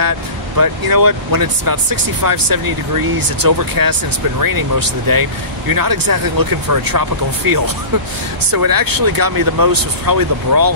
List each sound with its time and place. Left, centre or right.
0.6 s speech: right